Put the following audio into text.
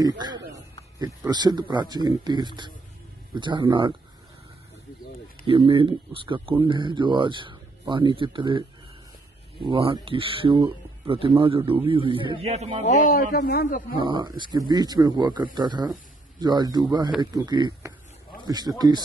एक प्रसिद्ध प्राचीन तीर्थ विचारनाग, ये मेन उसका कुंड है जो आज पानी के तले वहां की शिव प्रतिमा जो डूबी हुई है, हाँ, इसके बीच में हुआ करता था, जो आज डूबा है क्योंकि पिछले 30